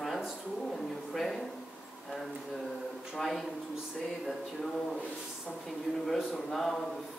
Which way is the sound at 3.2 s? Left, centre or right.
Centre.